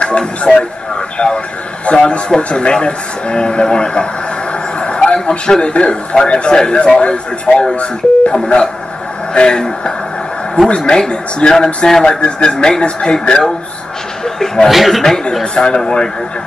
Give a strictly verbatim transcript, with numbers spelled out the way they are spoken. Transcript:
So I'm just like, So I just spoke to maintenance, and they want it gone. I'm, I'm sure they do. Like I said, it's always it's always some coming up. And who is maintenance? You know what I'm saying? Like, does does maintenance pay bills? Well, Who is maintenance? They're kind of like.